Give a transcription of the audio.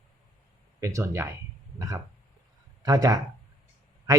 เป็นส่วนใหญ่นะครับ ถ้าจะ ให้